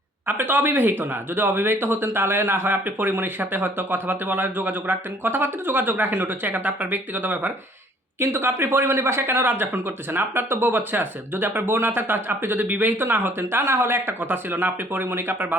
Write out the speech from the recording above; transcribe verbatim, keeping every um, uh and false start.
আপনি তো অবিবাহিত না। যদি অবিবাহিত হতেন তাহলে না হয় আপনি পরিমণির সাথে হয়তো কথাবার্তা বলার যোগাযোগ রাখতেন। কথাবার্তা যোগাযোগ রাখেন, ওটা হচ্ছে একান্ত আপনার ব্যক্তিগত ব্যাপার। কিন্তু আপনি পরিমণির বাসায় কেন রাত যাপন করতেছেন? আপনার তো বউ বাচ্চা আছে। যদি আপনার বউ না থাকতো, আপনি যদি বিবাহিত না হতেন, তা না হলে একটা কথা ছিল না, আপনি পরীমনিকে আপনার।